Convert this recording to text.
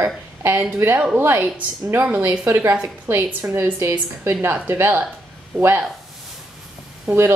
And without light, normally photographic plates from those days could not develop. Well, little